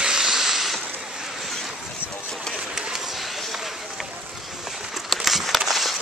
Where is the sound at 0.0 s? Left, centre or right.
Centre.